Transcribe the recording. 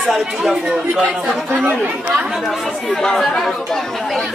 Decided to do that for the community.